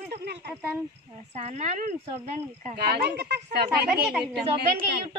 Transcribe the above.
Tan sanam soben ka. Soben ge YouTube.